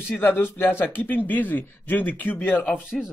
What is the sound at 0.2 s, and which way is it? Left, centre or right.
A man's voice, left.